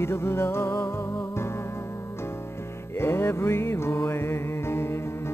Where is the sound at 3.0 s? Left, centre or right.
Left.